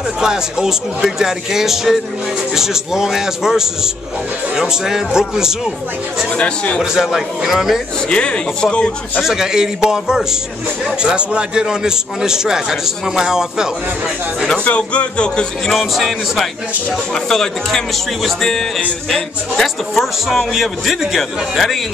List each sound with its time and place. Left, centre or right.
0.2 s a man's voice: centre
6.3 s speech: left
6.8 s a man's voice: centre
8.1 s speech: centre
9.2 s a man's voice: centre
14.6 s speech: left
15.7 s a man's voice: centre